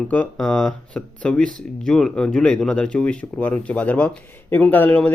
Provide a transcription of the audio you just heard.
26 जुलै 2024 शुक्रवार रोजचे बाजारभाव. एकूण कांदा.